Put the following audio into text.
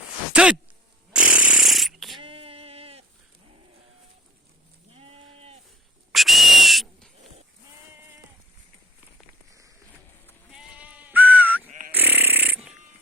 Tut.